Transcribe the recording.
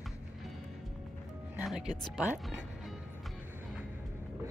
Another good spot.